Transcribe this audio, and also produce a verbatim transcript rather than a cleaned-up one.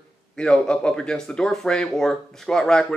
you know, up, up against the door frame or the squat rack,